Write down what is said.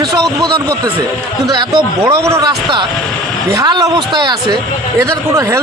উদ্বোধন করতেছে, কিন্তু এত বড় বড় রাস্তা বেহাল অবস্থায় আছে, এদের কোনো হেলথ।